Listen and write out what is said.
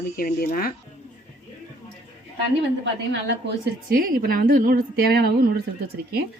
ஆரம்பிக்க வேண்டியதான். தண்ணி வந்து பார்த்தீங்கன்னா நல்லா கொதிச்சிருச்சு. இப்போ நான் வந்து நூடுல்ஸ் தேவையான அளவு நூடுல்ஸ் எடுத்து வச்சிருக்கேன்.